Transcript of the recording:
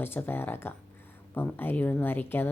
ദോശ തയ്യാറാക്കാം. അപ്പം അരി ഉഴുന്നും അരയ്ക്കാതെ.